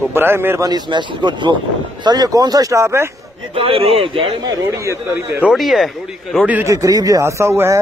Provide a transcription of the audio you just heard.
तो बराए मेहरबानी इस मैसेज को जो सर ये कौन सा स्टॉप है? रोड़ी है, रोड़ी के करीब ये हादसा हुआ है।